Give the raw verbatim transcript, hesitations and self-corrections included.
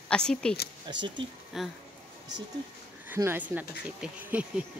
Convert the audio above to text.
A city. A city? Ah. A city? No, it's not a city.